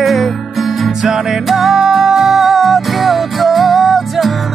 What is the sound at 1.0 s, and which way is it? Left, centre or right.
Music, centre.